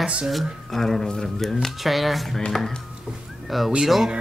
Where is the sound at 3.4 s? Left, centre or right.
Centre.